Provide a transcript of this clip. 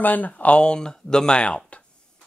Sermon on the Mount.